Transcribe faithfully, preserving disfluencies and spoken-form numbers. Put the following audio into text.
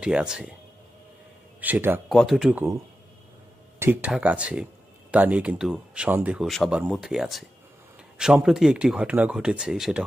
আছে সেটা কতটুকু ঠিকঠাক আছে তা নিয়ে কিন্তু সন্দেহ সবার মধ্যে আছে। সম্প্রতি একটি ঘটনা ঘটেছে, সেটা।